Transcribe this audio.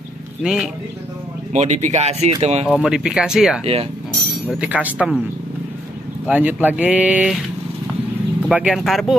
Ini modifikasi itu mah. Oh, modifikasi ya? Iya. Berarti custom. Lanjut lagi ke bagian karbu.